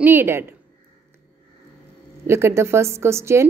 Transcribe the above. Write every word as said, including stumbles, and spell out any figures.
needed. Look at the first question.